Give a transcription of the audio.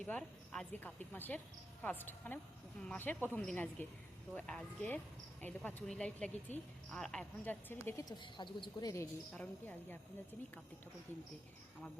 এবার আজকে কার্তিক মাসের ফার্স্ট, মানে মাসের প্রথম দিন আজকে। তো আজকে এই দেখো চুনি লাইট লাগিয়েছি, আর এখন যাচ্ছি আমি, দেখেছো সাজুগুজু করে রেডি, কারণ কি আজকে এখন যাচ্ছি আমি কার্তিক ঠাকুর কিনতে। আমার।